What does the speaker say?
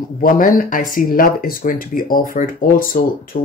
woman. I see love is going to be offered also to